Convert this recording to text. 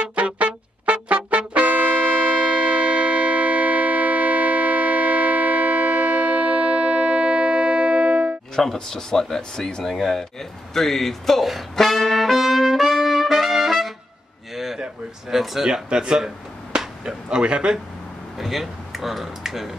Trumpet's just like that seasoning, eh? Yeah. 3, 4. Yeah. That works now. That's it. Yeah, that's it. Yep. Are we happy? And again. 1, 2.